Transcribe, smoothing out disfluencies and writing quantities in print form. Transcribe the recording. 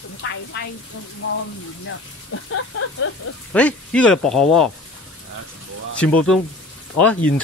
仲大塊我面啊！呢個係薄荷喎，啊，全部啊，全部都哦現。